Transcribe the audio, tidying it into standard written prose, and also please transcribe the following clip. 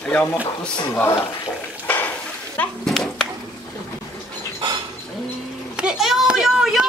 要么都死了。来。哎呦呦呦！